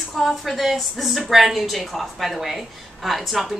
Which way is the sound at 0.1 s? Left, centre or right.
Centre.